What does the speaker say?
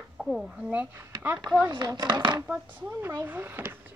Cor, né? A cor, gente, vai ser um pouquinho mais difícil.